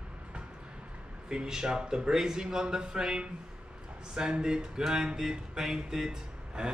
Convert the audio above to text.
Finish up the brazing on the frame, sand it, grind it, paint it, and